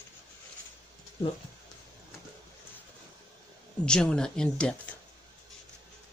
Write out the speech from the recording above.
Look. Jonah in depth.